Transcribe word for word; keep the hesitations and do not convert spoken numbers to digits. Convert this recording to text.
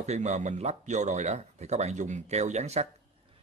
Khi mà mình lắp vô rồi đó thì các bạn dùng keo dán sắt.